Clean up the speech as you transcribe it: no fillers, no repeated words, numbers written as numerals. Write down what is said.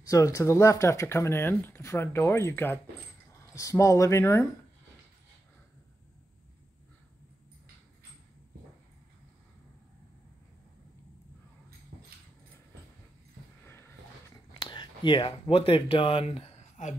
So to the left after coming in the front door, you've got a small living room. Yeah, what they've done, I